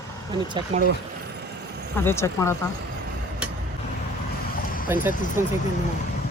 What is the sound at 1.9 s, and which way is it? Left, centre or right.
Speech, centre.